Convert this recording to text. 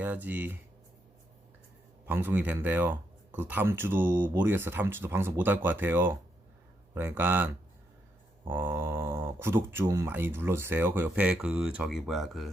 해야지 방송이 된대요. 그 다음 주도 모르겠어. 다음 주도 방송 못 할 것 같아요. 그러니까 구독 좀 많이 눌러주세요. 그 옆에 그 저기 뭐야 그.